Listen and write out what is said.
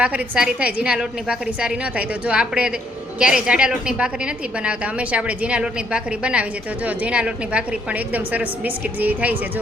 ભાખરી જ સારી થાય, ઝીણા લોટની ભાખરી સારી ન થાય. તો જો આપણે ક્યારેય જાડા લોટની ભાખરી નથી બનાવતા, હંમેશા આપણે ઝીણા લોટની જ ભાખરી બનાવી છે. તો જો ઝીણા લોટની ભાખરી પણ એકદમ સરસ બિસ્કિટ જેવી થાય છે. જો.